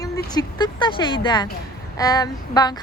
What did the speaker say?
Şimdi çıktık da şeyden. Banka.